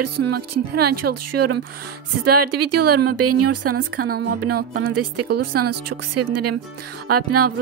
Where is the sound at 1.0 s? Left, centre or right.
Right.